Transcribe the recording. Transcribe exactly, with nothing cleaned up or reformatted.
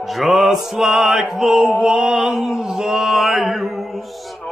Just like the ones I used.